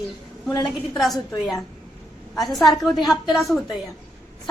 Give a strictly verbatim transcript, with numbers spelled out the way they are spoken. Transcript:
मुलांना किती त्रास होतो या. असं सारखं होते, हप्त्याला असं होतं या.